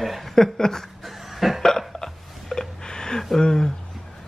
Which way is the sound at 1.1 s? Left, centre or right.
Centre.